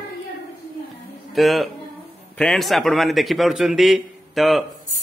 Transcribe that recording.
ତ ଫ୍ରେଣ୍ଡସ୍, ଆପଣମାନେ ଦେଖିପାରୁଛନ୍ତି ତ।